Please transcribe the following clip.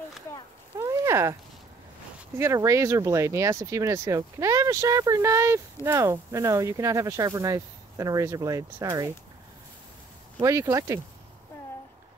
Right there. Oh, yeah. He's got a razor blade, and he asked a few minutes ago, can I have a sharper knife? No, no, no, you cannot have a sharper knife than a razor blade. Sorry. What are you collecting?